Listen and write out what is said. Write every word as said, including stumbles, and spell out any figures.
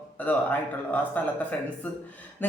അതോ ആയിട്ടുള്ള ആ സ്ഥലത്തെ ഫ്രണ്ട്സ്.